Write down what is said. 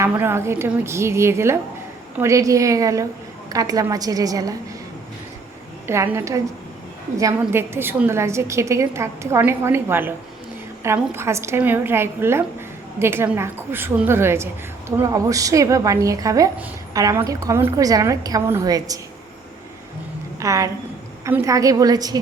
আমরা আগে একটু আমি ঘি দিয়ে দিলাম, আমার রেডি হয়ে গেল কাতলা মাছের রেজালা। রান্নাটা যেমন দেখতে সুন্দর লাগছে, খেতে কিন্তু তার থেকে অনেক অনেক ভালো। আর আমি ফার্স্ট টাইম এবার ট্রাই করলাম, দেখলাম না খুব সুন্দর হয়েছে। তোমরা অবশ্যই এবার বানিয়ে খাবে আর আমাকে কমেন্ট করে জানাবে কেমন হয়েছে। আর আমি তো আগেই বলেছি।